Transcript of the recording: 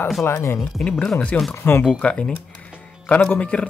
Selanya ini bener nggak sih untuk membuka ini? Karena gue mikir